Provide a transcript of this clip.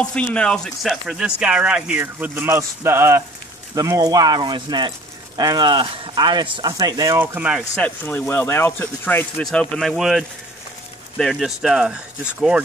Females except for this guy right here with the more white on his neck. And I think they all come out exceptionally well. They all took the traits we was hoping they would. They're just gorgeous.